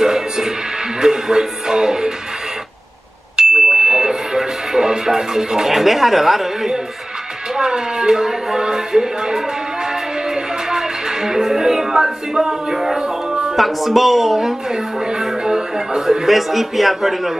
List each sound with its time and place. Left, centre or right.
0.0 s music: centre
1.0 s speech: centre
3.6 s music: centre
7.5 s speech: centre
10.3 s music: centre
13.6 s speech: centre
16.3 s a man's voice: centre